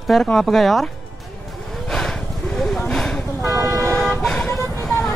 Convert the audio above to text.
पैर कहाँ पे गए यार?